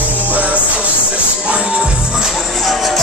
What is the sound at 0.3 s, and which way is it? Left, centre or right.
Music, right.